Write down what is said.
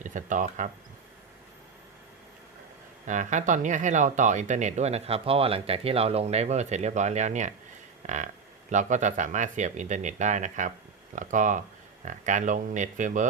Install ครับ ขั้นตอนนี้ให้เราต่ออินเทอร์เน็ตด้วยนะครับ เพราะว่าหลังจากที่เราลง driver เสร็จเรียบร้อยแล้วเนี่ย เราก็จะสามารถเสียบอินเทอร์เน็ตได้นะครับ แล้วก็ การลง Net Framework.